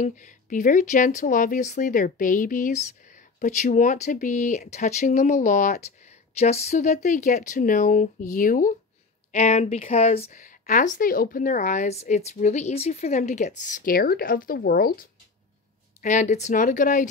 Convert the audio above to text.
Be very gentle, obviously, they're babies, but you want to be touching them a lot just so that they get to know you. And because as they open their eyes, it's really easy for them to get scared of the world. And it's not a good idea.